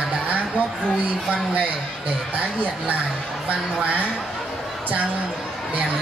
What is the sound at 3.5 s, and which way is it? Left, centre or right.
Speech, right.